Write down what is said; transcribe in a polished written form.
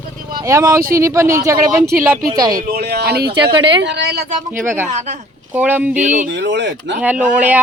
या मावशीनी पण, हिच्याकडे पण चिलापीच आहे आणि हिच्याकडे हे बघा कोळंबी, ह्या लोळ्या.